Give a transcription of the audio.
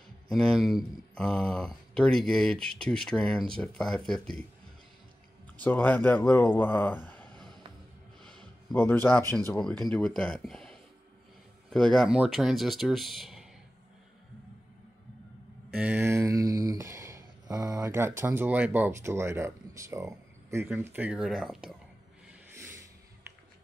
And then 30 gauge, 2 strands at 550. So we'll have that little, well, there's options of what we can do with that. Because I got more transistors. And I got tons of light bulbs to light up. So we can figure it out though.